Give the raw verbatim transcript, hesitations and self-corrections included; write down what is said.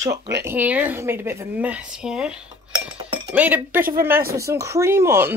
Chocolate here. Made a bit of a mess here. Made a bit of a mess with some cream on.